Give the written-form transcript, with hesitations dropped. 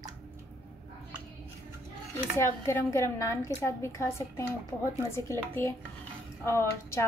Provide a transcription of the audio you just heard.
इसे आप गरम गरम नान के साथ भी खा सकते हैं, बहुत मज़े की लगती है। और चावल।